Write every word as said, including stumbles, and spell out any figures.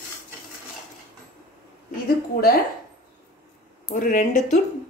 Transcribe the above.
இது கூட ஒரு ரெண்டு துட்.